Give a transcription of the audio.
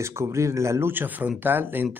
Descubrir la lucha frontal entre